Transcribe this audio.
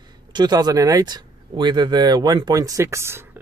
2008 with the 1.6.